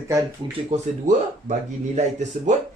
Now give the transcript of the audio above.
Tekan punca kuasa 2 bagi nilai tersebut.